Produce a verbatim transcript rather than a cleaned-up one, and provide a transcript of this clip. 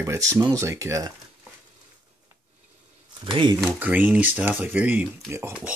But it smells like uh, very, you know, grainy stuff, like very